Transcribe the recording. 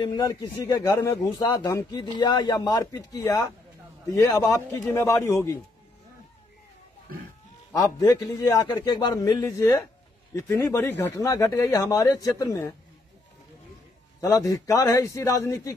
Criminal किसी के घर में घुसा, धमकी दिया या मारपीट किया तो ये अब आपकी जिम्मेवारी होगी। आप देख लीजिए, आकर के एक बार मिल लीजिए। इतनी बड़ी घटना घट गई हमारे क्षेत्र में, साला धिक्कार है इसी राजनीति।